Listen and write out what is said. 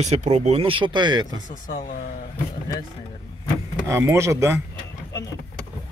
Пробую. Ну что-то это. Засосала грязь, наверное. А может, да?